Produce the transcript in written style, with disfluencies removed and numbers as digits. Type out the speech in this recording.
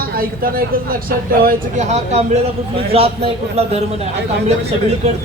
ऐकताना एकच लक्षात ठेवायचं की हा कांबळेला कुठली जात नाही, कुठला धर्म नाही. हा कांबळे सगळीकडे.